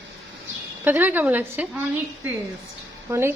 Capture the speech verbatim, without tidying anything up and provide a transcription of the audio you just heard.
প্রতিভা, কেমন লাগছে? অনেক টেস্ট। অনেক।